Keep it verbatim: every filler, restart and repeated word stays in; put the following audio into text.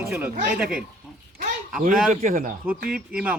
এই দেখেন আপনার খতিব ইমাম।